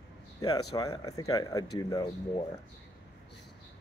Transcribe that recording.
Yeah, so I think I do know more.